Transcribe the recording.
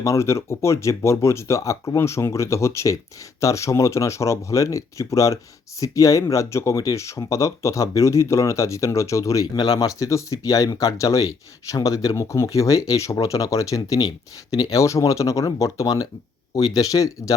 মানুষদের উপর যে বর্বরোচিত আক্রমণ সংঘটিত হচ্ছে তার সমালোচনা সরব হলেন ত্রিপুরার সিপিআইএম রাজ্য কমিটির সম্পাদক তথা বিরোধী দলনেতা জিতেন্দ্র চৌধুরী। মেলামাঠস্থিত সিপিআইএম কার্যালয়ে সাংবাদিকদের মুখোমুখি হয়ে এই সমালোচনা করেছেন তিনি। তিনি এও সমালোচনা করেন বর্তমান ওই দেশে।